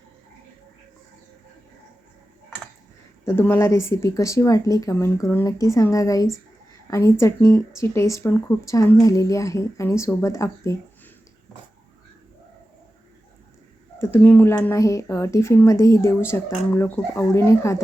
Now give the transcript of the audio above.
तर तुम्हाला रेसिपी कशी वाटली कमेंट करून नक्की सांगा गाईज. आणि चटणीची टेस्ट पण खूप छान झालेली आहे आणि सोबत आप्पे. तर तुम्ही मुलांना हे टिफिनमध्येही देऊ शकता, मुलं खूप आवडीने खातात.